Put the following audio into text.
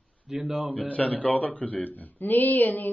Die nou Die heeft zijn kaart ook gezeten. Nee, nee.